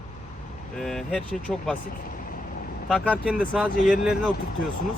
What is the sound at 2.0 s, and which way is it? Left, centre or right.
Vehicle, left.